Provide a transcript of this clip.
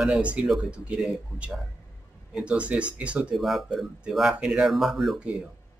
Van a decir lo que tú quieres escuchar. Entonces eso te va a generar más bloqueo.